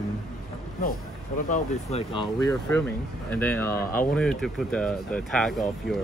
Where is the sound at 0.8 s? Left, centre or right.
Left.